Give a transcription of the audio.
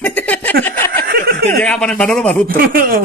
Te llega a poner Manolo, me asusto.